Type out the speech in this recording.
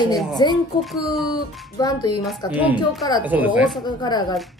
ね、全国版といいますか、東京からと大阪からが。